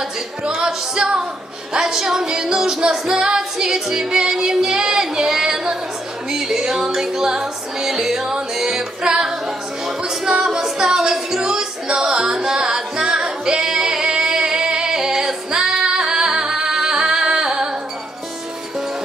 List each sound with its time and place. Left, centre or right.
0.5 s music: centre